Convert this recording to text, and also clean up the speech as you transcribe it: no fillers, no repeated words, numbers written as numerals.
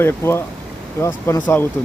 ఎక్కువగా కొనసాగుతుంది.